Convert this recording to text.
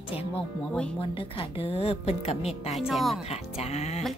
แจงเว้าหัวเว้าม่วนเด้อค่ะเด้อ เพิ่นก็เมตตาแจงล่ะค่ะจ้า มัน